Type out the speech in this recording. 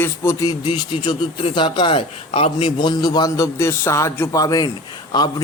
বৃহস্পতির দৃষ্টি চতুর্থে থাকায় আপনি বন্ধু বান্ধবদের সাহায্য পাবেন। আপনি।